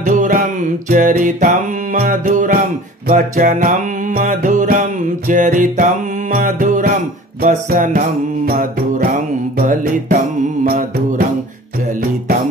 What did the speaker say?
मधुरं चरितं मधुरं वचनं मधुरं चरितं मधुरं वसनं मधुरं बलितं मधुरं चलितं।